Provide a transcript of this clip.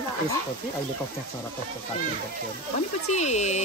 त्यसपछि अहिले कक्षा 6 र कक्षा 7 विद्यार्थीहरू। भनेपछि।